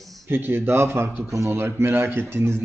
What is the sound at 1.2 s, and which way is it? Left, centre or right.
Speech, right.